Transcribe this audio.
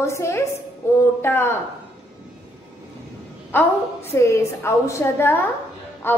Says Ota. Au says Aushadha.